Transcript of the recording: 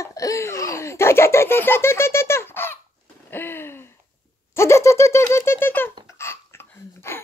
Da da da da da da da da. Da da da da da da da da.